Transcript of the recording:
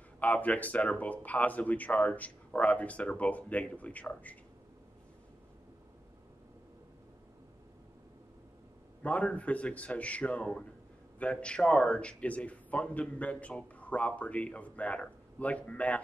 Objects that are both positively charged or objects that are both negatively charged. Modern physics has shown that charge is a fundamental property of matter, like mass.